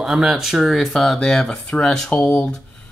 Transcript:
I'm not sure if they have a threshold.